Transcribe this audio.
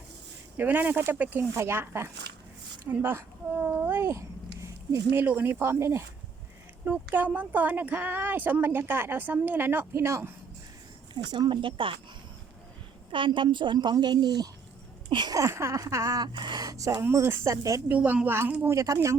เดี๋ยวเวลานั้นเขาจะไปทิ้งขยะค่ะ เห็นบ่โอ้ย นี่มีลูกอันนี้พร้อมด้วยเนี่ย ลูกแก้วมังกรนะคะชมบรรยากาศเอาซ้ำนี่แหละเนาะพี่น้อง ให้ชมบรรยากาศ การทำสวนของยายนี สองมือเสด็จอยู่ว่างๆบ่จะทำหยัง